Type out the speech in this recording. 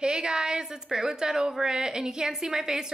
Hey guys, it's Britt with Dead Over It, and you can't see my face